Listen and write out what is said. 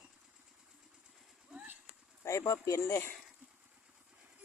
ไปบ่เปลี่ยนเลย